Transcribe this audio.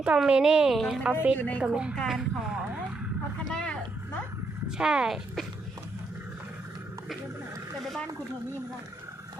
กองเมเน่ออฟฟิศ อยู่ใน กอง โครงการของพัฒนานะ ใช่ จะไปบ้านคุณโทนี่ไหมล่ะ?